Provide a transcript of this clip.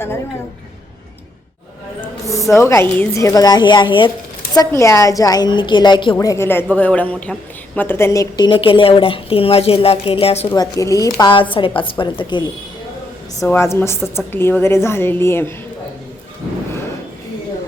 So guys, हे बघा, हे आहेत चकल्या ज्या आईंनी केल्या. केवढ्या केल्या आहेत बघा, एवढ्या मोठ्या. मात्र त्यांनी एकटीने केल्या एवढ्या. 3 वाजेला केल्या, सुरुवात केली, 5, 5:30पर्यंत केली. सो आज मस्त चकली वगैरे झालेली आहे.